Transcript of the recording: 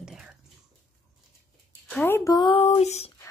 There. Hi, Boos.